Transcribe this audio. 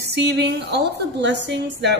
Receiving all of the blessings that